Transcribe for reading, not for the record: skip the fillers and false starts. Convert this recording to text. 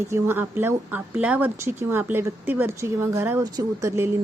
किंवा आपल्यावरची किंवा आपल्या व्यक्तीवरची किंवा घरावरची उतरलेली.